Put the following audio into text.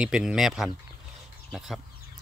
นี่เป็นแม่พันธุ์ นะครับ